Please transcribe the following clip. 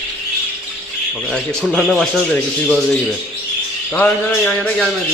Bakın erkek kullarına başladı direkt iti gördüğü gibi. Daha önceden yan yana gelmediler.